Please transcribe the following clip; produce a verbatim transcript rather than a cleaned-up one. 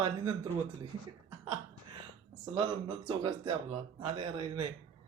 पाणी नंतर ओतले. असला धंदा चोख असते आपला, आणि करायचं नाही.